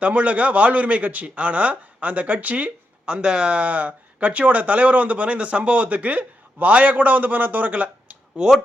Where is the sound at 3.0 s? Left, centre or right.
Centre.